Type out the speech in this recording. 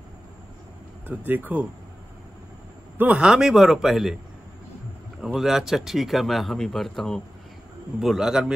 तो देखो तुम हामी भरो पहले। बोले अच्छा ठीक है मैं हामी भरता हूँ, बोलो अगर।